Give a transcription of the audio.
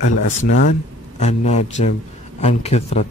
الأسنان الناجم عن كثرة.